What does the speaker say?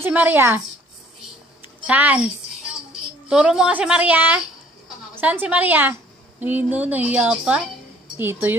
Si Maria? Saan? Turo mo nga si Maria. Saan si Maria? Ay, no, nahiya pa. Tito yun.